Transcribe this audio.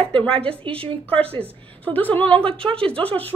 and right, just issuing curses. So those are no longer churches. Those are